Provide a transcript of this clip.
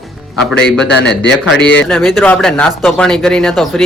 આપણે એ બધાને દેખાડીએ. અને મિત્રો, આપણે નાસ્તો પાણી કરીને તો ફ્રી.